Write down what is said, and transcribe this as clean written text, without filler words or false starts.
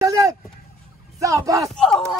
সাবাস।